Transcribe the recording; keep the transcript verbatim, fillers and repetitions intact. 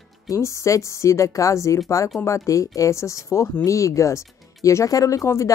inseticida caseiro para combater essas formigas. E eu já quero lhe convidar.